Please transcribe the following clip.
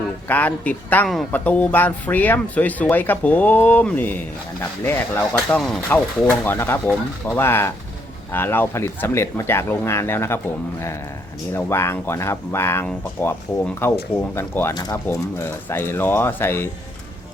การติดตั้งประตูบานเฟรียมสวยๆครับผมนี่อันดับแรกเราก็ต้องเข้าโครงก่อนนะครับผมเพราะว่า เราผลิตสำเร็จมาจากโรงงานแล้วนะครับผมอันนี้เราวางก่อนนะครับ วางประกอบโครงเข้าโครงกันก่อนนะครับผมใส่ล้อใส่